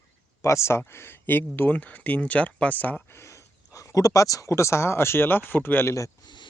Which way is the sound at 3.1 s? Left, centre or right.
Left.